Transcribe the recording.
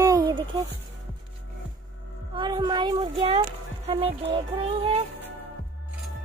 ये देखें, और हमारी मुर्गियाँ हमें देख रही हैं।